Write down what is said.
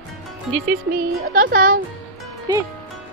This is me. Otosan! Hey.